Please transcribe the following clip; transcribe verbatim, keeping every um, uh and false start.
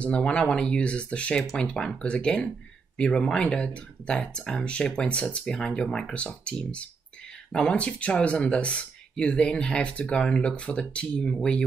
And the one I want to use is the SharePoint one, because again, be reminded that um, SharePoint sits behind your Microsoft Teams. Now, once you've chosen this, you then have to go and look for the team where you